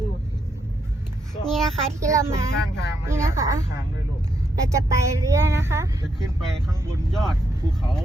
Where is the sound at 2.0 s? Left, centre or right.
Centre.